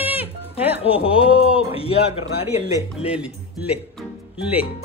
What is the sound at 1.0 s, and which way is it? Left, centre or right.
A man's voice, centre.